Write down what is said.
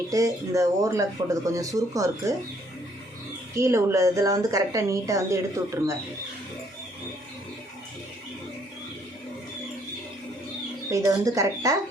இந்த ஓவர்லாக் போட்டது கொஞ்சம் சுருக்கம் இருக்குது. கீழே உள்ள இதெல்லாம் வந்து கரெக்டாக நீட்டாக வந்து எடுத்து விட்ருங்க. இப்போ இதை வந்து கரெக்டாக